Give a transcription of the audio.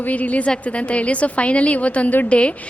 Movie release ಆಗ್ತದೆ ಅಂತ ಹೇಳಿ. ಸೊ ಫೈನಲಿ ಇವತ್ತೊಂದು ಡೇ.